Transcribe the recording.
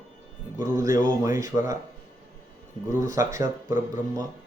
गुरुर्देव महेश्वरा, गुरुर् साक्षात परब्रह्म.